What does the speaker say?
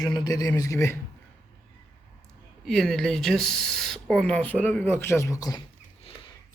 Dediğimiz gibi yenileyeceğiz. Ondan sonra bir bakacağız bakalım.